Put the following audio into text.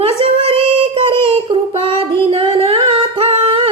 मजवरी करे कृपा दीनानाथा.